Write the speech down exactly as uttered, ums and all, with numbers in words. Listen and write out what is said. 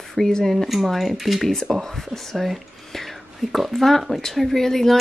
Freezing my boobies off. So I got that, which I really like.